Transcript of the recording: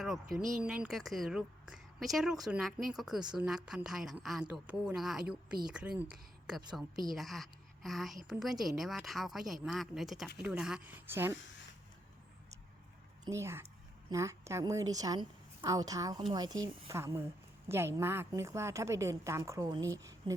ลบอยู่นี่นั่นก็คือลูกไม่ใช่ลูกสุนัขนี่ก็คือสุนัขพันธุ์ไทยหลังอานตัวผู้นะคะ อายุปีครึ่งเกือบ2 ปีแล้วค่ะนะคะเพื่อนๆจะเห็นได้ว่าเท้าเขาใหญ่มากเดี๋ยวจะจับให้ดูนะคะ แชมป์ นี่ค่ะนะจากมือดิฉันเอาเท้าเขามาไว้ที่ฝ่ามือใหญ่มาก นึกว่าถ้าไปเดินตามโคลนนี่นึก